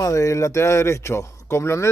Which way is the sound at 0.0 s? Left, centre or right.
Left.